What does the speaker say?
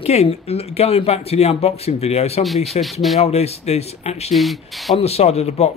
Again, going back to the unboxing video, somebody said to me, oh, there's actually on the side of the box